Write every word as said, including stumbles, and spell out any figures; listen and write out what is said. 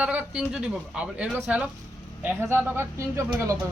টকাত তিনিযোৰ দিব। এইবিলাক চাই লওক, এহেজাৰ টকাত তিনিযোৰ আপোনালোকে ল'ব পাৰিব।